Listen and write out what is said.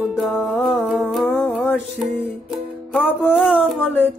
দাসী হব বলে।